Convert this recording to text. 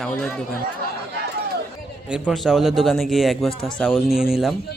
চাউলের দোকান। এরপর চাউলের দোকানে গিয়ে এক বস্তা চাউল নিয়ে নিলাম।